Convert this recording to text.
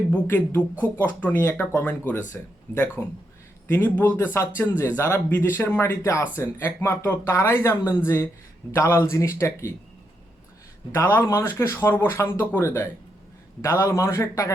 বুকে দুঃখ কষ্ট নিয়ে একটা কমেন্ট করেছে। দেখুন, তিনি বলতে চাচ্ছেন যে যারা বিদেশের মাটিতে আছেন একমাত্র তারাই জানবেন যে দালাল জিনিসটা কি। দালাল মানুষকে সর্বশান্ত করে দেয়, দালাল মানুষের টাকা।